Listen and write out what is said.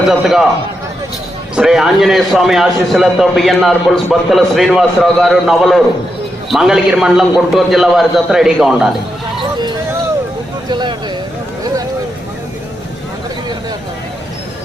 జతగా శ్రీ ఆంజనేయ స్వామి ఆశీస్సులతో BNR bulls Battula Srinivasarao గారు, నవులూరు, మంగళగిరి మండలం, గుంటూరు జిల్లా వారి జత రెడీగా ఉండాలి.